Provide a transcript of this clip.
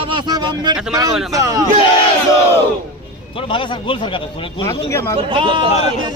बाबासाहेब आंबेडकरांचा. थोडं भागा सर, गोल सरका थोडं गोल.